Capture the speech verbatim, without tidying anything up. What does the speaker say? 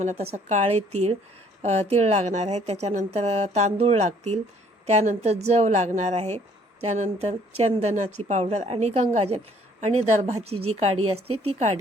तसं काळे तीळ तीळ लागणार आहे. त्याच्यानंतर तांदूळ लागतील, त्यानंतर जव लागणार आहे, त्यानंतर चंदनाची पावडर आणि गंगाजल आणि दर्भाची जी काडी असते ती काडी.